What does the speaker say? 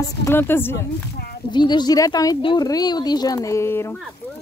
As plantas vindas diretamente do Rio de Janeiro.